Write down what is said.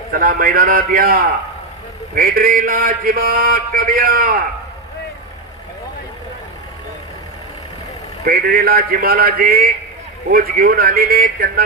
चला मैदानात या. फेडरेला जिमा कमिया. फेडरेला जिमाला जे कोच घेऊन आलेले त्यांना.